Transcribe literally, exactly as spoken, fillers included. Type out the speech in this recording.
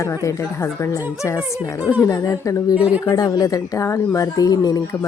తర్వాత ఏంటంటే husband lunch చేస్తున్నారు. నేను అదే అంటున్నాను, వీడియో రికార్డ్ అవ్వలేదంటే, "ఆ, నీ మరిది నేను ఇంకా.